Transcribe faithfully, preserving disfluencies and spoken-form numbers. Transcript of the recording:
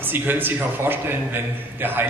Sie können sich auch vorstellen, wenn der